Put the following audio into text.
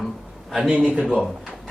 อันนี้นี่คือดวง